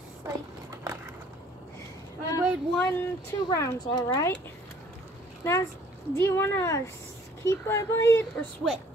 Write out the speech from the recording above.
Like, my blade won 2 rounds, all right? Now, do you want to keep my blade or switch?